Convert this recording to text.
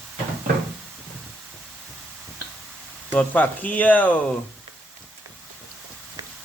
ทอดฝาเขียว